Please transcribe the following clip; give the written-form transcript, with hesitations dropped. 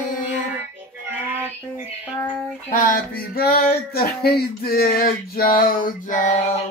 Happy birthday. Happy birthday, dear JoJo.